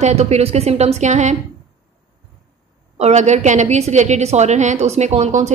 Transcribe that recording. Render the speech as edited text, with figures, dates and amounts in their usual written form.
है तो फिर उसके सिम्टम्स क्या हैं, और अगर cannabis related disorder हैं तो उसमें कौन कौन से।